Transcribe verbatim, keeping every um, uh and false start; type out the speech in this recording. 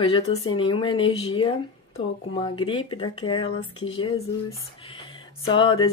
Hoje eu tô sem nenhuma energia, tô com uma gripe daquelas que Jesus, só